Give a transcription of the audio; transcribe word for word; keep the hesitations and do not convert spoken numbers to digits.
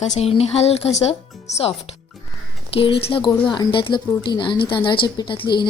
एका साईडने हलकंसं सॉफ्ट. केळीतला गोडवा, अंड्यातलं प्रोटीन आणि तांदळाच्या पिठातली.